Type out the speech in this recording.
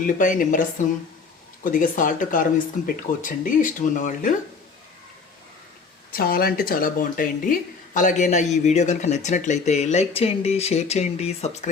ఉల్లిపాయ, నిమ్మరసం, కొద్దిగా సాల్ట్, కారం వేసుకుని పెట్టుకోవచ్చండి ఇష్టం ఉన్నవాళ్ళు. చాలా అంటే చాలా బాగుంటాయండి. అలాగే నా ఈ వీడియో కనుక నచ్చినట్లయితే లైక్ చేయండి, షేర్ చేయండి, సబ్స్క్రైబ్.